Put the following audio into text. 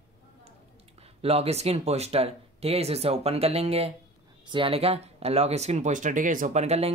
Lock screen poster, ठीक है। इसे ओपन कर लेंगे। तो यहाँ लिखा lock screen poster, ठीक है, इसे ओपन कर लेंगे।